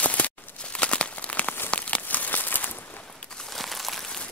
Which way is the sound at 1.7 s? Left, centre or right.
Left.